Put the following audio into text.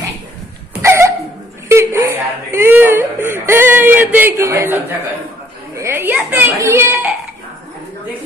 ये देखिए, ये देखिए।